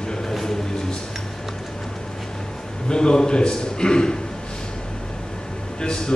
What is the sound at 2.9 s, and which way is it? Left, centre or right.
Speech, left.